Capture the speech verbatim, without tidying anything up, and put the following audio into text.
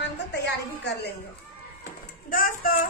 को तैयारी भी कर लेंगे। दोस्तों।